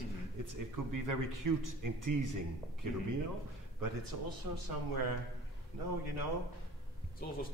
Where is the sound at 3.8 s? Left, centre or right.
Right.